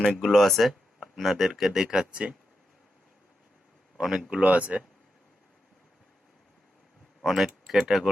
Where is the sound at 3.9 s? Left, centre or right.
Centre.